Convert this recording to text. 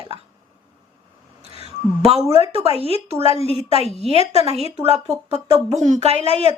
बावळट बाई, तुला लिहिता येत नाही, तुला फक्त भुंकायला येत.